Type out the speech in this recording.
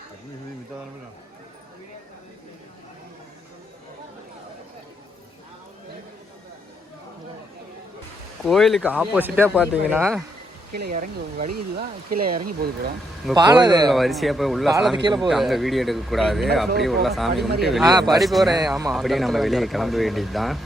கோயிலுக்கு ஆப்போசிட்டாக பார்த்தீங்கன்னா கீழே இறங்கி வழி இதுதான், கீழே இறங்கி போகுது போல. உங்கள் கோயிலில் வரிசையாக போய் உள்ள சாமி கும்பிட்டு அங்கே வீடியோ எடுக்கக்கூடாது. அப்படியே உள்ள சாமி கும்பிட்டு வெளியே படி போகிறேன். ஆமாம், அப்படியே நம்ம வெளியே கிளம்ப வேண்டியது தான்.